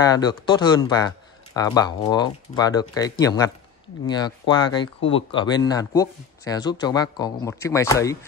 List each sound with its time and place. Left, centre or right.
0.0 s speech: centre